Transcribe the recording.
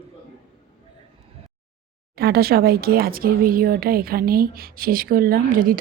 Tata সবাইকে, আজকের ভিডিওটা এখানেই শেষ করলাম। যদি।